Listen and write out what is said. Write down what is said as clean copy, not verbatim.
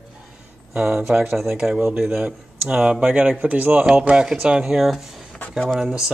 In fact, I think I will do that. But I got to put these little L brackets on here. Got one on this